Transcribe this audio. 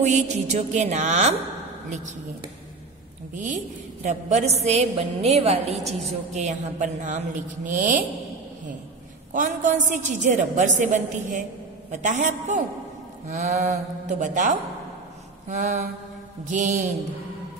हुई चीजों के नाम लिखिए। अभी रबर से बनने वाली चीजों के यहाँ पर नाम लिखने हैं। कौन कौन सी चीजें रबर से बनती है पता है आपको? हाँ, तो बताओ। हाँ, गेंद।